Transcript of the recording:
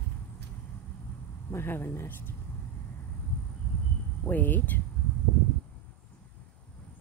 Might have a nest. Wait.